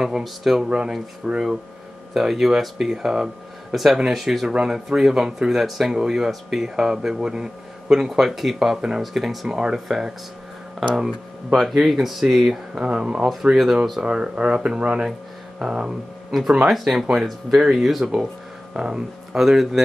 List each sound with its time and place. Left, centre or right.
0.2 s speech: centre
0.7 s speech: centre
12.7 s speech: right
13.2 s speech: centre
16.3 s speech: centre
18.0 s speech: centre